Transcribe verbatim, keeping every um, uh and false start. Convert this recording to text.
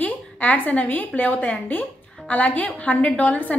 Ads అనేవి play అవుతాయండి. అలాగే హండ్రెడ్ డాలర్స్.